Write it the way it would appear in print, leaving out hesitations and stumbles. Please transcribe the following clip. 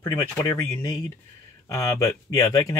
Pretty much whatever you need. But yeah, they can